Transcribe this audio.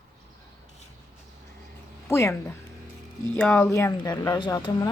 Bu yemden. Yağlı yem derler zaten buna.